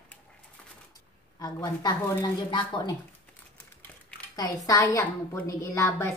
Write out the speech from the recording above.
Agwantahon lang yun nako ni. Kay sayang mo pud nig ilabay.